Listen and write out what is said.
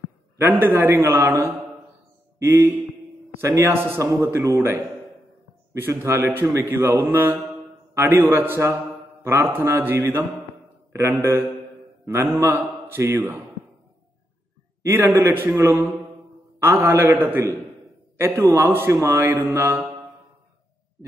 രണ്ട് കാര്യങ്ങളാണ് ഈ സന്യാസ സമൂഹത്തിലൂടെ വിശുദ്ധ ലക്ഷ്യം വയ്ക്കുക. ഒന്ന്, അടിയുറച്ച പ്രാർത്ഥനാ ജീവിതം. രണ്ട്, നന്മ ചെയ്യുക. ഈ രണ്ട് ലക്ഷ്യങ്ങളും ആ കാലഘട്ടത്തിൽ ഏറ്റവും ആവശ്യമായിരുന്ന.